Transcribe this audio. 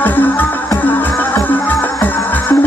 (no speech)